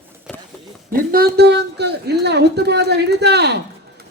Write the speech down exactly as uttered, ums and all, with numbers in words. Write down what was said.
ಇನ್ನೊಂದು ಅಂಕ ಇಲ್ಲ. ಉತ್ತಮವಾದ ಹಿಡಿತ.